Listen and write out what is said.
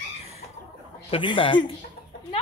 Put him back.